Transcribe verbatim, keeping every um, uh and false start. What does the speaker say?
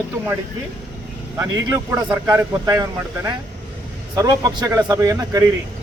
ಮಾಡಿದ್ವಿ. ನಾನು ಈಗಲೂ ಕೂಡ ಸರ್ಕಾರಕ್ಕೆ ಒತ್ತಾಯವನ್ನು ಮಾಡ್ತೇನೆ, ಸರ್ವ ಪಕ್ಷಗಳ ಸಭೆಯನ್ನು ಕರೀರಿ.